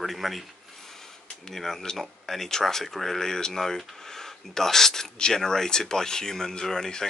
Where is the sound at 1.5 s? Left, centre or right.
Centre.